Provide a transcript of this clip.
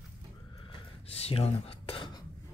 知らなかった。